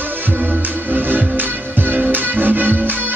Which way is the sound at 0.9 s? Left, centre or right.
Right.